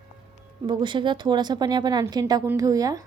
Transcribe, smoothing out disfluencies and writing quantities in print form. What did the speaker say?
बघू शकता, थोडंसं पाणी आपण आणखीन टाकून घेऊया.